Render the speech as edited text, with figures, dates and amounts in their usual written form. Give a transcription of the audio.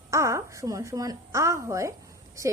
আ সমান সমান আ হয়, সেই